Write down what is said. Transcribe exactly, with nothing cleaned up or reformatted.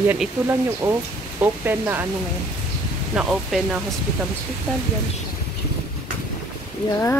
Yan, ito lang yung off, open na ano ngayon. Na open na hospital. Hospital yan siya. Yan.